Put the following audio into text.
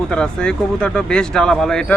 কবুতর আছে, এই কবুতরটা বেশ ডালা ভালো। এটা।